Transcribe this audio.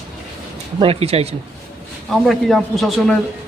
আপনারা কি চাইছেন? আমরা কি প্রশাসনের।